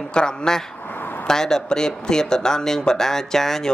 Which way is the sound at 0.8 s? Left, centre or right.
Left.